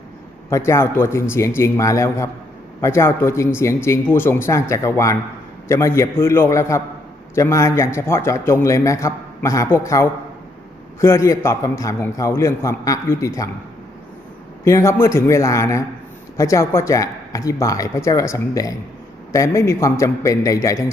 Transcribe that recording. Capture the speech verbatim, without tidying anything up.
พระเจ้าตัวจริงเสียงจริงมาแล้วครับพระเจ้าตัวจริงเสียงจริงผู้ทรงสร้างจักรวาลจะมาเหยียบพื้นโลกแล้วครับจะมาอย่างเฉพาะเจาะจงเลยไหมครับมาหาพวกเขา เพื่อที่จะตอบคำถามของเขาเรื่องความอยุติธรรม พี่น้องครับเมื่อถึงเวลานะพระเจ้าก็จะอธิบายพระเจ้าก็สำแดงแต่ไม่มีความจำเป็นใดๆทั้ง